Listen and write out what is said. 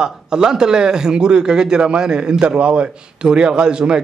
Atlanta le guriga kaga jira mayne Inter waxaa waaye horyaal qaadayso.